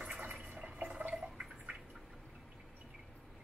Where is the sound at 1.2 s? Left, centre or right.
Centre.